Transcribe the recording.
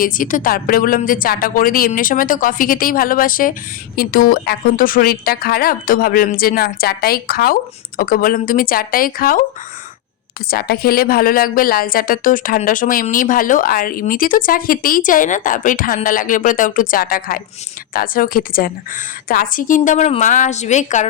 তো তারপরে বললাম যে চাটা করে দিই। এমনি সময় তো কফি খেতেই ভালোবাসে, কিন্তু এখন তো শরীরটা খারাপ, তো ভাবলাম যে না চাটাই খাও। ওকে বললাম তুমি চাটাই খাও, তো চাটা খেলে ভালো লাগবে। লাল চাটা তো ঠান্ডার সময় এমনিই ভালো, আর এমনিতেই তো চা খেতেই চায় না, তারপরে ঠান্ডা লাগলে পরে তাও একটু চাটা খায়, তাছাড়াও খেতে চায় না। তো আজকে কিন্তু আমার মা আসবে, কারণ।